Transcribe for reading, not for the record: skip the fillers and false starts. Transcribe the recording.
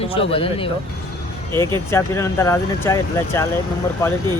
तुम्हाला घरी भेटतो. एक एक चहा पिल्यानंतर अजून एक चहा घेतला. चहाला एक नंबर क्वालिटी.